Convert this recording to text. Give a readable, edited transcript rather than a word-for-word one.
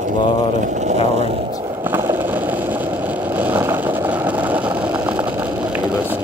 A lot of power in it. You listen.